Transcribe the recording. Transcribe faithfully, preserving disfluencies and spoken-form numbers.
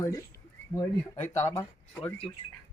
Body. અહીં તારા બા સોરી.